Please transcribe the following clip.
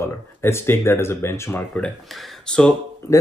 Let's take that as a benchmark today. So